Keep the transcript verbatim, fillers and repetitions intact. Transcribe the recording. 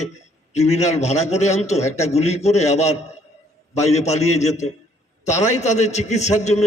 Criminal ভাড়া করে আনতো, একটা গুলি করে আবার বাইরে পালিয়ে যেত। তারাই তাদের চিকিৎসার জন্য।